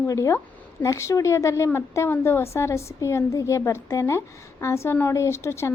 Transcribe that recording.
Video. Next ವಿಡಿಯೋದಲ್ಲಿ ಮತ್ತೆ ಒಂದು ಹೊಸ ರೆಸಿಪಿಯೊಂದಿಗೆ ಬರ್ತೇನೆ. ಸೊ ನೋಡಿ ಎಷ್ಟು ಚೆನ್ನಾಗಿ.